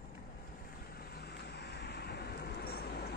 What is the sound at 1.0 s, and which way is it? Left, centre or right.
Vehicle, left.